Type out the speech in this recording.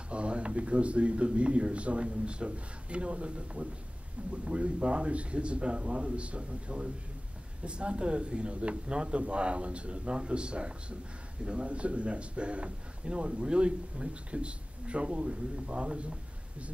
And because the media are selling them stuff. You know, what really bothers kids about a lot of the stuff on television, it's not the, you know, not the violence and it's not the sex, and, you know, certainly that's bad. You know what really makes kids troubled and really bothers them is the